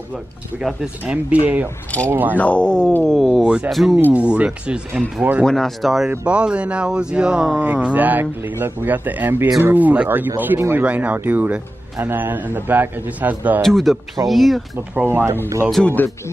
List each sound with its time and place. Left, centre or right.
0.6 s speech: centre
2.3 s speech: centre
3.4 s speech: centre
4.0 s speech: centre
5.4 s speech: centre
6.0 s speech: centre
13.6 s speech: centre
15.0 s speech: right
15.8 s speech: left